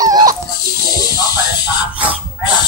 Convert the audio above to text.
Pada saat.